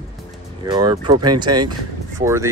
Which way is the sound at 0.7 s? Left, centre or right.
Centre.